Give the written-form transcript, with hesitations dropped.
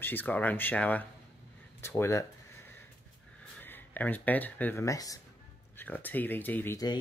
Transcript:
She's got her own shower, toilet. Erin's bed, bit of a mess. She's got a TV, DVD.